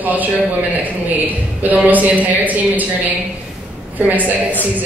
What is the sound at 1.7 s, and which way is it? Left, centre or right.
A man's voice, right.